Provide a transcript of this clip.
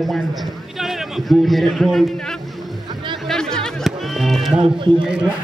Good headed ball. Mouthful header.